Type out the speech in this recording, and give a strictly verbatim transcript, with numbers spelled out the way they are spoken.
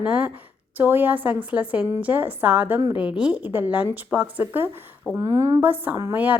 Soya சங்க்ஸில் செஞ்ச சாதம் ready. இதை லஞ்ச் பாக்ஸுக்கு ரொம்ப செம்மையாக.